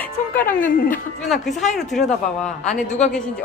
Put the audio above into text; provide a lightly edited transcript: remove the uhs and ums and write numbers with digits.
손가락 넣는다. 지훈아, 그 사이로 들여다봐봐. 안에 누가 계신지.